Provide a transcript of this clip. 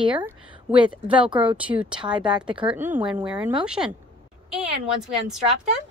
Here with Velcro to tie back the curtain when we're in motion. And once we unstrap them,